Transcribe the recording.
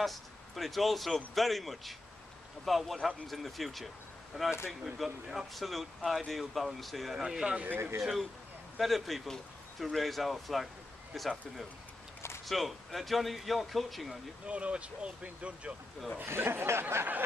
But it's also very much about what happens in the future. And I think we've got the absolute ideal balance here, and I can't think of two better people to raise our flag this afternoon. So, Johnny, you're coaching, aren't you? No, it's all been done, John. Oh.